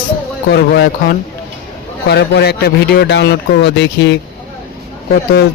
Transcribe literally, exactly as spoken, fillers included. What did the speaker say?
করব এখন। করার পরে একটা ভিডিও ডাউনলোড করব, দেখি কত।